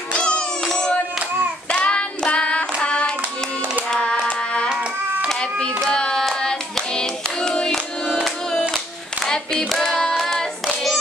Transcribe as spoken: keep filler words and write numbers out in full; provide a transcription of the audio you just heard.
Umur dan bahagia. Happy birthday to you. Happy birthday.